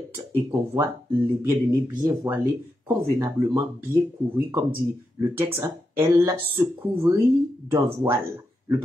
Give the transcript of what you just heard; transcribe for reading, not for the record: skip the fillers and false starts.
Et qu'on voit les bien-aimés bien voilés, convenablement bien couvris, comme dit le texte, hein, elle se couvrit d'un voile. Le